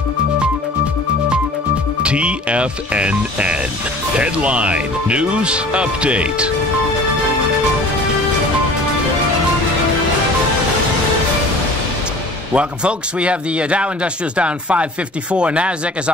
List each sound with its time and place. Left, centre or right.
2.0 s speech: right
12.5 s speech: right